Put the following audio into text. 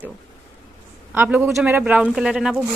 हो। आप लोगों को जो मेरा ब्राउन कलर है ना वो।